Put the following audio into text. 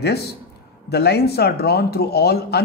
This, the lines are drawn through all